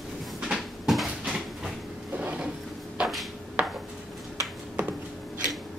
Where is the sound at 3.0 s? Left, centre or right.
Centre.